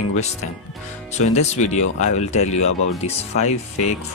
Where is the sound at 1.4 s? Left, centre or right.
Left.